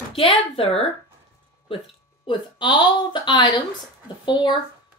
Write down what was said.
Together with all the items, the four